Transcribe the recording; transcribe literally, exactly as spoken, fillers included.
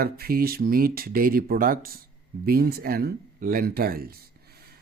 Fish, meat, dairy products, beans and lentils.